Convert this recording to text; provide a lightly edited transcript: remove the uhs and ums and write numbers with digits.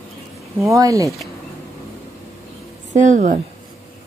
Violet, silver.